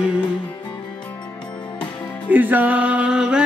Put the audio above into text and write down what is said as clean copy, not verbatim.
Is all.